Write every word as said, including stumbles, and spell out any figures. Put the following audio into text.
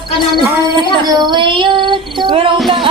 I like the way you look. Meron kang.